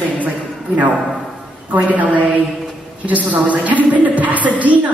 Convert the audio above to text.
Things like, you know, going to LA, he just was always like, have you been to Pasadena?